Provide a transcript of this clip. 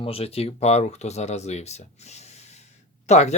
Може, ті пару, хто заразився. Так.